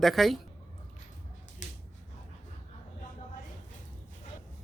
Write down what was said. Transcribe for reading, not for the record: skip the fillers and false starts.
দেখাই।